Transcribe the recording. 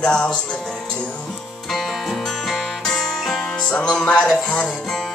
Dolls live there too. Some of them might have had it.